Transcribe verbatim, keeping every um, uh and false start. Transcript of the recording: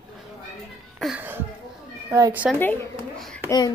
Like Sunday, and.